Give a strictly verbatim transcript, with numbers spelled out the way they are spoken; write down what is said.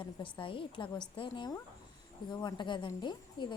కనిపిస్తాయి. ఇట్లాగ వస్తేనేమో ఇగో వంటగది అండి ఇది.